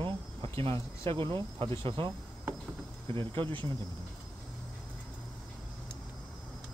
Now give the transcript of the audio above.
바퀴만 새 걸로 받으셔서 그대로 껴주시면 됩니다.